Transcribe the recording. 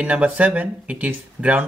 Pin number 7, it is ground.